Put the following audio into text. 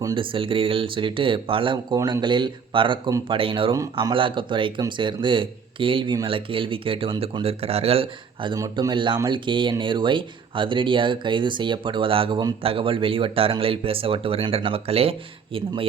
கொண்டு செல்கிறீர்கள் சொல்லிட்டு பல கோணங்களில் பறக்கும் படையினரும் அமலாக்கத்துறைக்கும் சேர்ந்து கேள்வி மேலே கேள்வி கேட்டு வந்து கொண்டிருக்கிறார்கள். அது மட்டும் இல்லாமல் KN நேருவை அதிரடியாக கைது செய்யப்படுவதாகவும் தகவல் வெளிவட்டாரங்களில் பேசப்பட்டு வருகின்றன மக்களே. இந்த